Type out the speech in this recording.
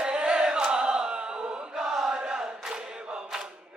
Deva. Onkara.